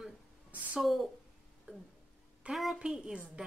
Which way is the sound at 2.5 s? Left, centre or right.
Centre.